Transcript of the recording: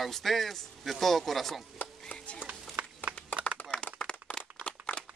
Ustedes de todo corazón. Bueno.